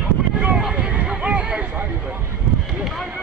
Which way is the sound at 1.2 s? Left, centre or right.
Centre.